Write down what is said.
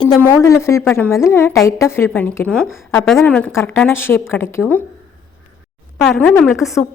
இந்த மோல்டில் ஃபில் பண்ணும்போது நல்லா டைட்டாக ஃபில் பண்ணிக்கணும். அப்போ தான் நம்மளுக்கு கரெக்டான ஷேப் கிடைக்கும். பாருங்கள், நம்மளுக்கு.